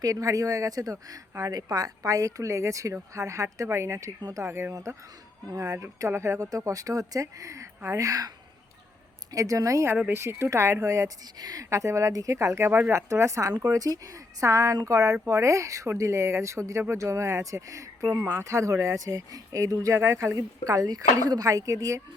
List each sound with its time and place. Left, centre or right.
0.0 s speech: right
2.0 s speech: right
4.2 s speech: right
4.4 s speech: right
4.7 s speech: right
6.4 s speech: right
9.3 s speech: right
10.1 s speech: right
11.3 s a woman's voice: right
11.7 s speech: right
13.5 s speech: right
20.0 s speech: right